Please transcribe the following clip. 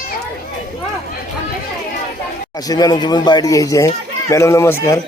असे मॅडमची पण बाईट घ्यायची आहे. मॅडम, नमस्कार.